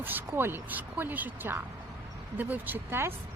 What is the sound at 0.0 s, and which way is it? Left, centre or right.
Speech, right.